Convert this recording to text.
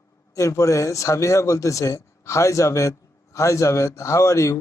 এরপরে সাবিহা বলতেছে, "Hi Javed, hi Javed, how are you?"